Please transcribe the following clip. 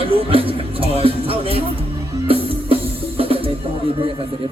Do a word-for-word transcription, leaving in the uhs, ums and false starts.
รู้ไหมฉันชอย เท่านี้ จะในต่อดีพระยาค่ะเสด็จ